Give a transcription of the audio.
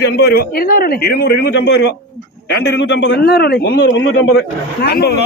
50 രൂപ. 200. 200, 250 രൂപ. രണ്ട് 250. 300. 300, 350, 50.